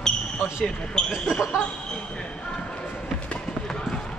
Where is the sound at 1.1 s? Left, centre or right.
Centre.